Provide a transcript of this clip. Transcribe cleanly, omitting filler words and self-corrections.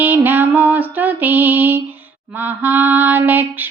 నమోస్తుతే. మహాలక్ష్మి.